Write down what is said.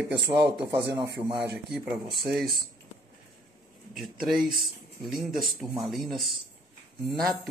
Pessoal, estou fazendo uma filmagem aqui para vocês de três lindas turmalinas naturais.